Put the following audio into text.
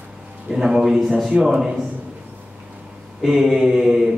En las movilizaciones.